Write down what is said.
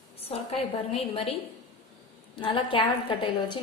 சொரக்காய் பாருங்கள், இது மாதிரி நல்லா கேரட் கட்டையில் வச்சு.